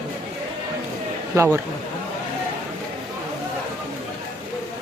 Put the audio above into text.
Flower.